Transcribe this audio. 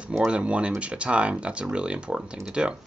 More than one image at a time, that's a really important thing to do.